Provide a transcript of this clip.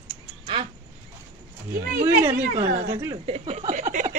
ମୁଇଁ ନେମି କହଲା, ଦେଖିଲୁ?